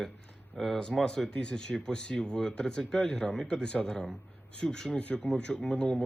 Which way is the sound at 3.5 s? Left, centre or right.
Left.